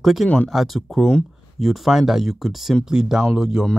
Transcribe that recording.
Clicking on Add to Chrome, you'd find that you could simply download your